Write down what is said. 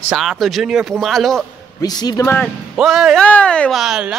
Sato Jr. pumalo. Receive naman. Oy, oy, wala.